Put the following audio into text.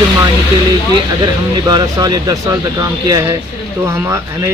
मांगने के लिए कि अगर हमने 12 साल या 10 साल तक काम किया है तो हमें।